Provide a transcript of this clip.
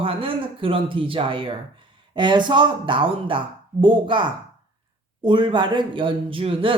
하는 그런 desire에서 나온다. 뭐가? 올바른 연주는.